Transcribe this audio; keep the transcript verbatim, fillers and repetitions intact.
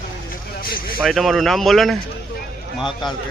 ભાઈ, તમારું નામ બોલો ને. મહાકાલ.